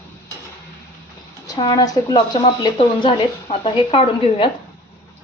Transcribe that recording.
छान असे गुलाबजाम आपले तळून झालेत. आता हे काढून घेऊयात.